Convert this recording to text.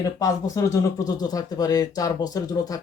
5 বছরের জন্য প্রযোজ্য থাকতে পারে, 4 বছরের জন্য থাকতে।